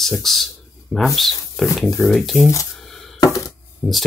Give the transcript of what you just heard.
6 maps, 13 through 18. And the